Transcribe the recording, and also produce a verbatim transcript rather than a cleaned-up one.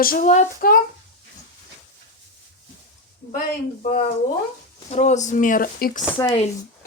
Жилетка Бейнбело, розмір X L.